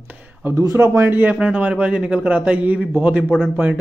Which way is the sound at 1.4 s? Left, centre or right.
Right.